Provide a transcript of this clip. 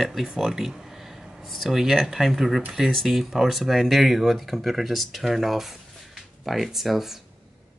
Faulty. So yeah, time to replace the power supply, and there you go, the computer just turned off by itself.